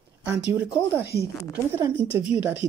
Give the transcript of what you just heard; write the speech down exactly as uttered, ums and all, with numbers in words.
And you recall that he granted an interview that he